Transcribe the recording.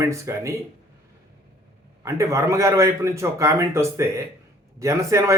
కానీ, అంటే వర్మ గారి వైపు నుంచి ఒక కామెంట్ వస్తే జనసేన వైపు.